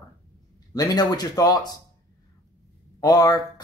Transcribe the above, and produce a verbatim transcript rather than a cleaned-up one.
Let me know what your thoughts are.